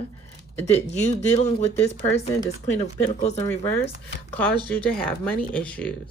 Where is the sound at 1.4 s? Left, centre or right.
Left.